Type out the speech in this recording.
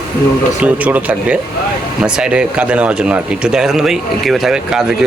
একটু ছোটো থাকবে, মানে সাইডে কাঁধে নেওয়ার জন্য আর কি। একটু দেখা যান ভাই কীভাবে থাকবে কাঁধে।